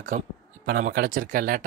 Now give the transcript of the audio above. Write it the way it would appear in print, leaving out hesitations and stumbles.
வணக்கம். இப்போ நம்ம கிடச்சிருக்க லேட்டஸ்ட்.